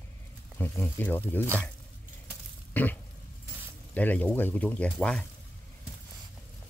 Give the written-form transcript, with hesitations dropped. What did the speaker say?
Cái lửa thì dữ ta. Đây là vũ rồi cô chú anh chị, quá.